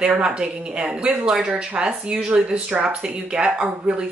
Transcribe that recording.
They're not digging in. With larger chests, usually the straps that you get are really